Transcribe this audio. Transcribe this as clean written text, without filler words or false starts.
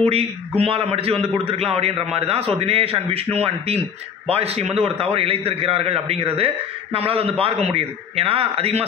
கூடி கும்மால மடித்து வந்து கொடுத்துருக்கலாம் அப்படின்ற மாதிரி தான். So Dinesh and Vishnu and team boys team வந்து ஒரு தவறு இழைத்திருக்கிறார்கள் அப்படிங்கிறது நம்மளால் வந்து பார்க்க முடியுது. ஏன்னா அதிகமாக